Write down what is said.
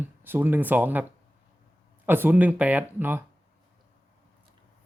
012 ครับ เอา018เนาะ